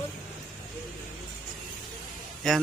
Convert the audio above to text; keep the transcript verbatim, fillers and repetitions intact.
Yan.